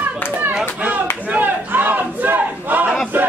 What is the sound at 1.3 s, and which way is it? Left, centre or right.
Battle cry, right.